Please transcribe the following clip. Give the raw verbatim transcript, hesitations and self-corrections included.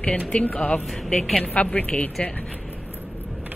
Can think of, they can fabricate it.